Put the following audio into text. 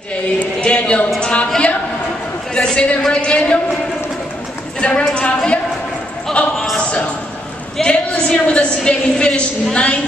Daniel Tapia. Did I say that right, Daniel? Is that right, Tapia? Oh, awesome. Daniel is here with us today. He finished ninth.